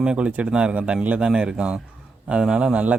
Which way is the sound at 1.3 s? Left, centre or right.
Centre.